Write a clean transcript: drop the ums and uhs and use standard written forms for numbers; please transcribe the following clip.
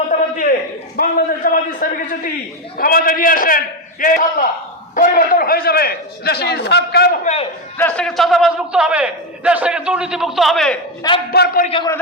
মতামত দিয়ে বাংলাদেশ জামাত ইসলামীকে যদি ক্ষমতা নিয়ে আসেন, এই আল্লাহ পরিবর্তন হয়ে যাবে, দেশে ইনসাফ কায়েম হবে, দেশ থেকে চাঁদাবাজ মুক্ত হবে, দেশ থেকে দুর্নীতি মুক্ত হবে। একবার পরীক্ষা করে।